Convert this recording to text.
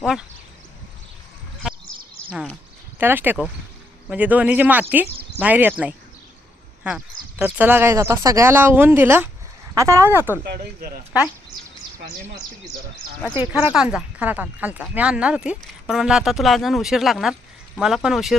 वड. हां, त्यालाच टेकव, म्हणजे दोन्हीची माती बाहेर येत नाही. हां, तर चला काय, आता सगळ्याला ऊन दिलं, आता राहू जातो. काय मग ते खराट आण जा, खराट आण खालचा. मी आणणार होती, पण म्हणलं आता तुला अजून उशीर लागणार, मला पण उशीर.